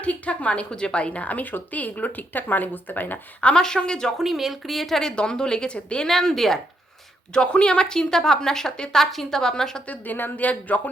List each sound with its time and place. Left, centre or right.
0.0 s a woman's voice: left
3.4 s a woman's voice: centre
4.2 s a woman's voice: centre
6.1 s speech: centre
7.3 s a woman's voice: centre
9.8 s a woman's voice: left